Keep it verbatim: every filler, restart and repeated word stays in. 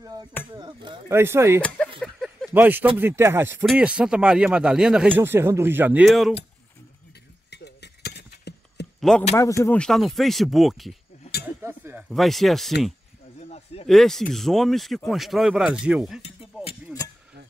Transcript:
É isso aí. Nós estamos em Terras Frias, Santa Maria Madalena, região serrana do Rio de Janeiro. Logo mais vocês vão estar no Facebook. Vai ser assim. Esses homens que constroem o Brasil.